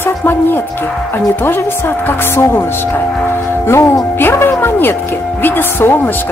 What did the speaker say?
Висят монетки, они тоже висят как солнышко. Но первые монетки в виде солнышка.